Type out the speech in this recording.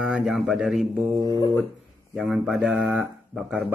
Jangan pada ribut, jangan pada bakar.